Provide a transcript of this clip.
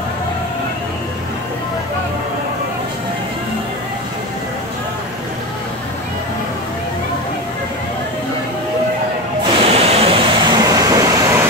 (no speech)